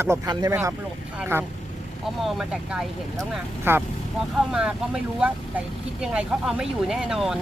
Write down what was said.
หลบทันใช่ไหมครับ หลบทัน ครับ พอมองมาแต่ไกลเห็นแล้วไง ครับ พอเข้ามาก็ไม่รู้ว่าแต่คิดยังไงเขาเอาไม่อยู่แน่นอน